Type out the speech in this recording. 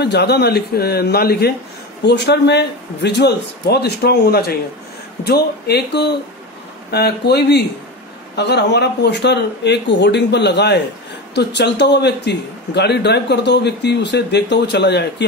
ज़्यादा ना लिखें। पोस्टर में विजुअल्स बहुत स्ट्रांग होना चाहिए। जो एक कोई भी अगर हमारा पोस्टर एक होर्डिंग पर लगा है तो चलता हुआ व्यक्ति, गाड़ी ड्राइव करता हुआ व्यक्ति उसे देखता हुआ चला जाए कि।